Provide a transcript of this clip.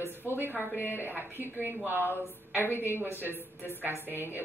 It was fully carpeted, it had puke green walls, everything was just disgusting. It